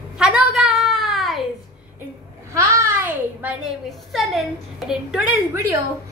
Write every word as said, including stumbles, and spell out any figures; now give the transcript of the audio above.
Hello guys! And hi, my name is Sanan, and in today's video,